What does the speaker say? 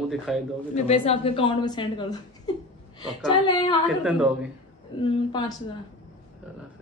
दिखाई दोगे? मैं पैसे आपके अकाउंट में सेंड कर दूँ। पक्का? चले, हाँ। कितने दोगे? 5,000।